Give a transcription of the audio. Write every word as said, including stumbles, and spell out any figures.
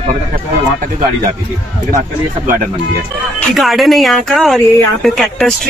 बरगद का पेड़ वहाँ तक गाड़ी जाती थी, लेकिन आजकल ये सब गार्डन बन गया है। ये गार्डन है यहाँ का और ये यहाँ पे कैक्टस।